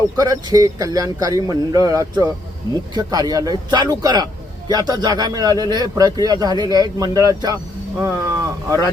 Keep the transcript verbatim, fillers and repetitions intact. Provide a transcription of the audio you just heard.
लवकरच हे कल्याणकारी मंडळाचं मुख्य कार्यालय चालू करा की आता जागा मिळालेली आहे, प्रक्रिया झालेली आहे मंडळाच्या अं,.